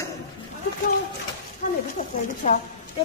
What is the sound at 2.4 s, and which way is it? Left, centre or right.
Speech, left.